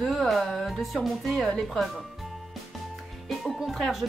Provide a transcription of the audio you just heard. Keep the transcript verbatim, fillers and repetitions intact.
De, euh, de surmonter euh, l'épreuve. Et au contraire, je